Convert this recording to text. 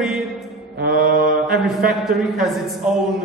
Every factory has its own.